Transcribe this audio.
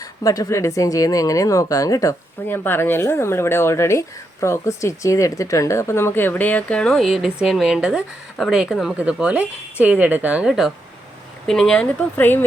Butterfly design ചെയ്യുന്നത് എങ്ങനെയെന്ന് നോക്കാം കേട്ടോ. അപ്പോൾ ഞാൻ പറഞ്ഞല്ലോ, നമ്മളിവിടെ already frock stitch ചെയ്തെടുത്തിട്ടുണ്ട്. അപ്പോൾ നമുക്ക് എവിടെയൊക്കെയാണോ ഈ ഡിസൈൻ വേണ്ടത് അവിടെയൊക്കെ നമുക്കിതുപോലെ ചെയ്തെടുക്കാം കേട്ടോ. പിന്നെ ഞാനിപ്പോൾ ഫ്രെയിം